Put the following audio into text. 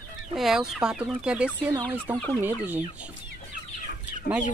É, os patos não querem descer não, eles estão com medo, gente. Mas de